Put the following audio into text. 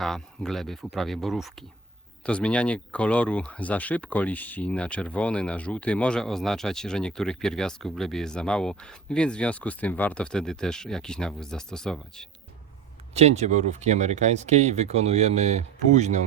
gleby w uprawie borówki. To zmienianie koloru za szybko liści na czerwony, na żółty może oznaczać, że niektórych pierwiastków w glebie jest za mało, więc w związku z tym warto wtedy też jakiś nawóz zastosować. Cięcie borówki amerykańskiej wykonujemy późną.